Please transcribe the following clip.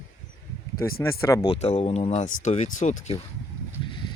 Тобто не сработало воно на 100%.